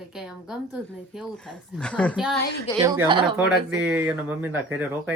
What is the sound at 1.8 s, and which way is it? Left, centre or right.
Speech, centre.